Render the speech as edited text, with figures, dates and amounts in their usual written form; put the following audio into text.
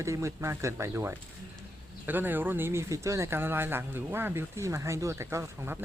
ได้มืดมากเกินไปด้วย แล้วก็ในรุ่นนี้มีฟีเจอร์ในการละลายหลังหรือว่า Beauty มาให้ด้วย แต่ก็รองรับ